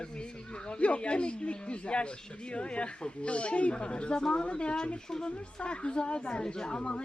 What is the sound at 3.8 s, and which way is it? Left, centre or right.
Speech, left.